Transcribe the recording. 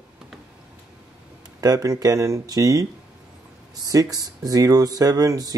Type in Canon G607.